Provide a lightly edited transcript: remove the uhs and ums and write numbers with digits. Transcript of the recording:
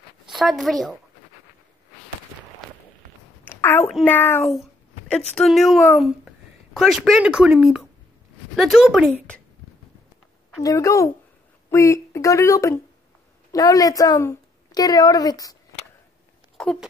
Start the video. Out now. It's the new Crash Bandicoot amiibo. Let's open it. There we go. We got it open. Now let's get it out of its coop.